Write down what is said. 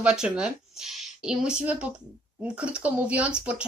Zobaczymy. I musimy, krótko mówiąc, poczekać.